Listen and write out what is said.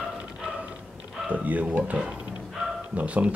The ear water. Now,